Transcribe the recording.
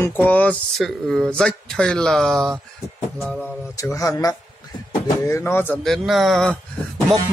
Có sự rách hay là chở hàng nặng để nó dẫn đến móc.